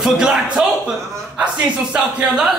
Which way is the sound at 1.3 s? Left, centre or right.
Centre.